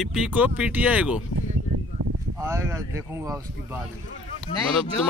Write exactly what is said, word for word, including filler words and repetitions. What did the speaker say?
P को, P T I को? आएगा, देखूंगा उसकी बाद में। मतलब।